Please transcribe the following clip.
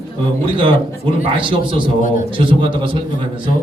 우리가 오늘 맛이 없어서 죄송하다가 설명하면서.